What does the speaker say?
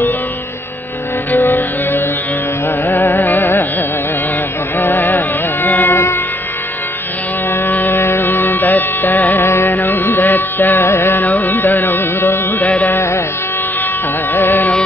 (no speech)